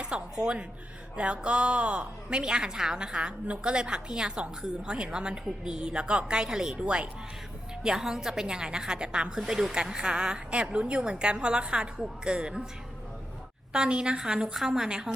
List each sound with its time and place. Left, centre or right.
0.0 s music: right
1.1 s speech: right
6.7 s speech: right
7.9 s speech: centre
9.5 s speech: centre
13.7 s speech: right